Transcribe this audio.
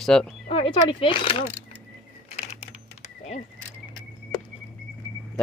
Up. Alright, it's already fixed. Oh. Dang.